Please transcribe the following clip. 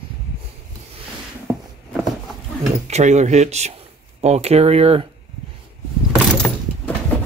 Little trailer hitch, ball carrier.